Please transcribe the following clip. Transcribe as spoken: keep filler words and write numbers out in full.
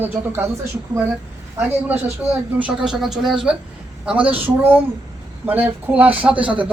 যত কাজ আছে শুক্রবারের আগে এগুলো শেষ করে একদম সকাল সকাল চলে আসবেন। আমাদের শোরুম মানে খোলার সাথে সাথে।